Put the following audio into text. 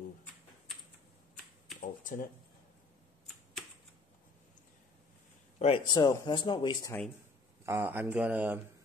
Alternate. Alright, so let's not waste time. I'm gonna